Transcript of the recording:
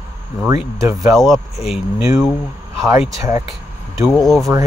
Redevelop a new high-tech dual overhead.